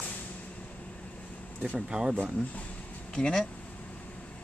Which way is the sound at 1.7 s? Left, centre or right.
Centre.